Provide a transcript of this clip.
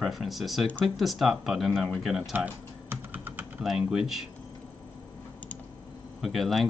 Preferences. So click the start button and we're going to type language. We go.